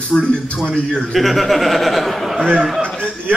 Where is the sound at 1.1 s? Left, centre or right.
Centre.